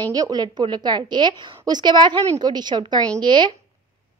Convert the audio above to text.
उलट पुलट करके। उसके बाद हम इनको डिश आउट करेंगे।